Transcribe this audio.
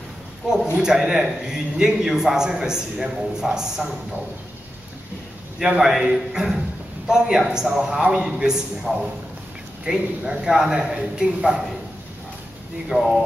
嗰個古仔咧，原應要發生嘅事咧，冇發生到，因為當人受考驗嘅時候，竟然一間咧係經不起呢個。